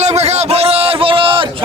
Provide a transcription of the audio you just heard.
কাকা, বড় বড়।